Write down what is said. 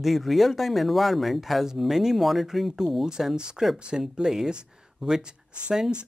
The real-time environment has many monitoring tools and scripts in place which sends